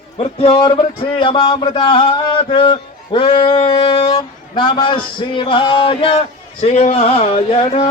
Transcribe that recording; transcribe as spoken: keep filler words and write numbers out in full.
మృత్యోర్మృక్షీయమామృతాత్. ఓం నమః శివాయ శివాయ.